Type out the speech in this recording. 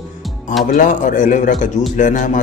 आंवला और एलोवेरा का जूस लेना है।